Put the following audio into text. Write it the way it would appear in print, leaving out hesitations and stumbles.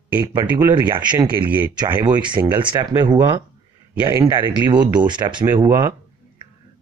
एक particular reaction के लिए, चाहे वो एक सिंगल स्टेप में हुआ या इनडायरेक्टली वो दो स्टेप्स में हुआ।